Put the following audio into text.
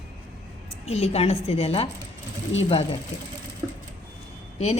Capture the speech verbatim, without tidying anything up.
ಇಲ್ಲಿ ಕಾಣಿಸ್ತಿದೆಯಲ್ಲ ಈ ಭಾಗಕ್ಕೆ. ಏನು.